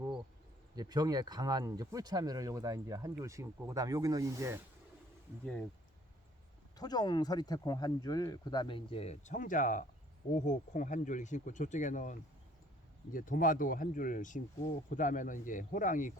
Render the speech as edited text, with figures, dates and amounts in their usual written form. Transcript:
이제 병에 강한 이제 꿀참외를 여기다 이제 한 줄 심고, 그다음에 여기는 이제 토종 서리태콩 한 줄, 그다음에 이제 청자 5호 콩 한 줄 심고, 저쪽에는 이제 도마도 한 줄 심고, 그다음에는 이제 호랑이.